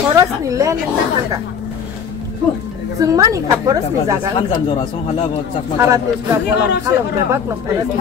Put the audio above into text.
Forest ni land wngwi thangkha. Chwng mani kha forest ni jaga. Sanjan jora song hala bo Chakma. Sara Tripura bolong halong bebak no forest.